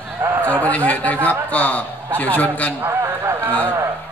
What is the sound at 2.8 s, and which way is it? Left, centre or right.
Speech, right.